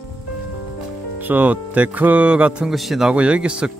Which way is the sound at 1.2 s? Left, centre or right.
Centre.